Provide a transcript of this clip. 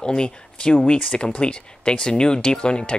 Only few weeks to complete, thanks to new deep learning technology.